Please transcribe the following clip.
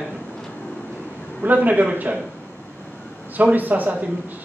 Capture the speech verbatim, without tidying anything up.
ነው። ሁለት ነገሮች አሉ። ሰው ሊሳሳት።